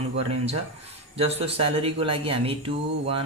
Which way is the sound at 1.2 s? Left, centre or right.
Centre.